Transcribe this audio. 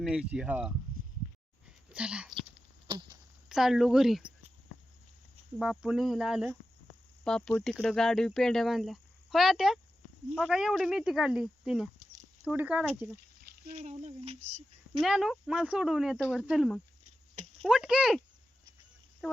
न्यायची हा. चला, चाललो घरी. बापू न्यायला आलं. बापू तिकडं गाडी पेंड्या बांधल्या. होय आत्या, बघा एवढी मेथी काढली तिने, थोडी काढायची का? ज्ञानू, मला सोडवून येतं वर. चल मग, उठ की.